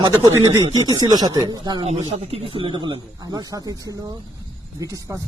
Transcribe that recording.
আমাদের প্রতিনিধি কি কি ছিল সাথে? আপনার সাথে কি কি ছিল এটা বলেন। আমার সাথে ছিল ব্রিটিশ।